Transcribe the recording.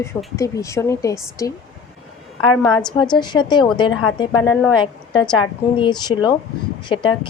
সত্যি ভীষণই টেস্টি। আর মাছ ভাজার সাথে ওদের হাতে বানানো একটা চাটনি দিয়েছিল, সেটা।